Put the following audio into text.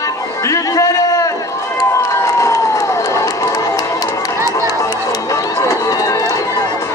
Buchanan.